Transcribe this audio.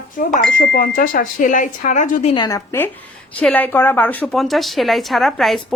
মাত্র 1250। আর সেলাই ছাড়া যদি নেন আপনি, সেলাই করা 1250, সেলাই ছাড়া প্রাইস।